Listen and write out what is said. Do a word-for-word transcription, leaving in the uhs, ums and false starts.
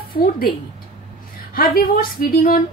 Food they eat. Herbivores feeding on.